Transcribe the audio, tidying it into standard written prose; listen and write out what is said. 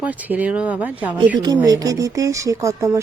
পর ছেলেরও আবার যাওয়া। এদিকে মেয়েকে দিতে এসে কর্তামশাই।